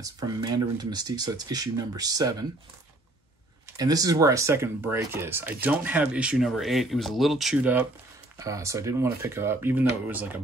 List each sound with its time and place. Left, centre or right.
0.0 s speech: centre
3.7 s speech: centre